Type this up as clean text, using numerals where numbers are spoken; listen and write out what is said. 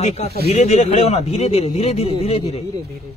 धीरे धीरे खड़े होना, धीरे धीरे धीरे धीरे धीरे धीरे। धीरे धीरे।